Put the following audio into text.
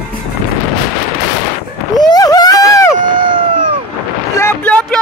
Woohoo! Yep.